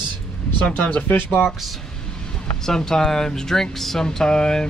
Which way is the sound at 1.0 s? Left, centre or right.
Left.